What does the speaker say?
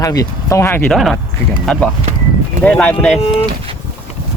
ทางพี่ต้องทางพี่ด้วยเนาะ คือกัน อัดบ่ได้ลายไปเลย